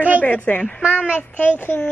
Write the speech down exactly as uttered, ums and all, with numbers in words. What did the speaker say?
To bed soon. Mama's taking.